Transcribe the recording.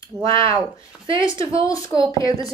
Wow. First of all, Scorpio, there's